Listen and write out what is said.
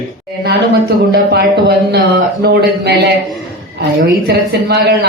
ನಾನು ಮತ್ತು ಗುಂಡ ಪಾರ್ಟ್ 1 ನೋಡಿದ್ಮೇಲೆ, ಅಯ್ಯೋ, ಈ ತರದ ಸಿನಿಮಾಗಳು.